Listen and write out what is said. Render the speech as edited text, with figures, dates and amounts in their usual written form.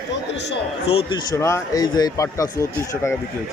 3400 না? এই যে এই পাটটা 3400 টাকা বিক্রি হচ্ছে।